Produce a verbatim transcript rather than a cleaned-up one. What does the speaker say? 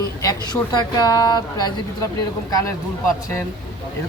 একশো টাকা প্রাইজের ভিতরে আপনি এরকম কানের দুল পাচ্ছেন। এরকম।